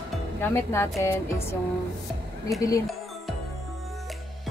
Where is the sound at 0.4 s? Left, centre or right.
Centre.